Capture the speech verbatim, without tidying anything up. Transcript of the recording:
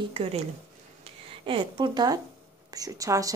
Görelim. Evet, burada şu çarşaf.